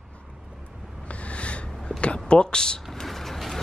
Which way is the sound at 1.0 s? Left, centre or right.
Left.